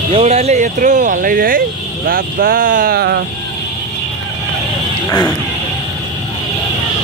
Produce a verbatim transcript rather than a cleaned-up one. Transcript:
एउटाले यत्रो हल्लाइदियो है बाबा।